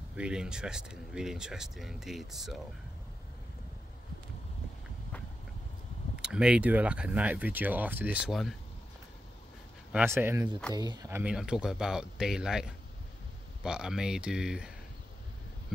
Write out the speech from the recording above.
Really interesting, really interesting indeed. So I may do like a night video after this one. When I say end of the day, I mean I'm talking about daylight, but I may do.